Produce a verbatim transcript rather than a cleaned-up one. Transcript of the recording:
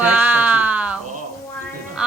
Wow.